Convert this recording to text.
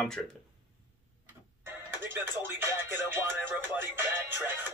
I'm tripping. Nick Nittoli back at a wine, everybody backtrack.